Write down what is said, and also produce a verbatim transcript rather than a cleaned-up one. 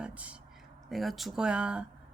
내가 죽어야.